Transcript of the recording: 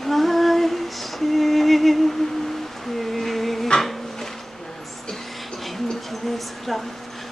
My.